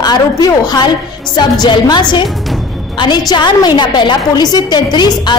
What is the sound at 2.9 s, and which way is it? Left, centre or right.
A woman's voice, left.